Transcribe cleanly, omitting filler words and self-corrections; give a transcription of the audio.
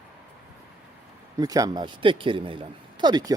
Mükemmel. Tek kelimeyle. Tabii ki.